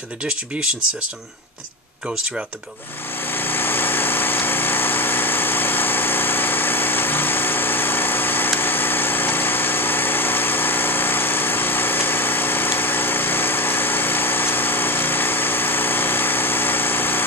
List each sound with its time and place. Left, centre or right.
3.3 s light engine: left